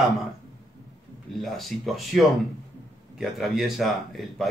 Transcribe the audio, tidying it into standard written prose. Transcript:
La situación que atraviesa el país.